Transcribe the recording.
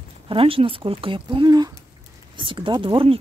Раньше, насколько я помню, всегда дворники.